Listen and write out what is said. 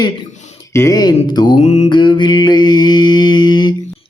ஏன் தூங்கவில்லை?